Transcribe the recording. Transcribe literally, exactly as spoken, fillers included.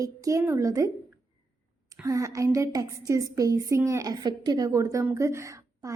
എന്നുള്ളത് അതിന്റെ text, spacing, effect ഒക്കെ കൊടുത്ത് നമുക്ക്.